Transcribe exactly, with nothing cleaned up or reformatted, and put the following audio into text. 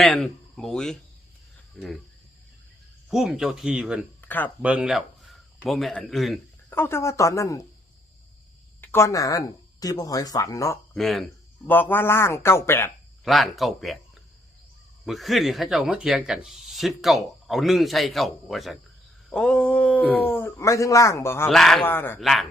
ม่น บุย อืมภูมิเจ้าที่เพิ่น ครับ เบิ่งแล้วบ่แม่นอันอื่น เอาแต่ว่าตอนนั้นก่อนหน้านั้นที่พ่อหอยฝันเนาะ แม่น บอกว่าล่างเก้าแปด ล้านเก้าแปดเมื่อคืนนี่เขาเจ้ามาเถียงกันสิบเก้าเอาหนึ่งใส่เก้าว่าซั่น โอ้ไม่ถึงล่างบ่ครับ ล่าง เพราะว่าน่ะ ล่าง